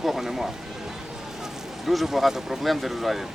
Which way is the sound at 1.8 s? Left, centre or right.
Centre.